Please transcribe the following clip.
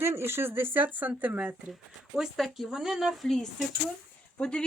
І 60 сантиметрів. Ось такі. Вони на флісику. Подивіться.